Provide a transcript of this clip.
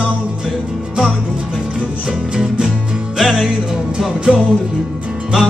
All let Mama gonna make a little show. That ain't all Mama gonna do. Mama.